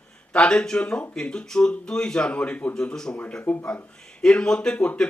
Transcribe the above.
তাদের জন্য কিন্তু 14ই জানুয়ারি পর্যন্ত সময়টা খুব ভালো। এর মধ্যে করতে।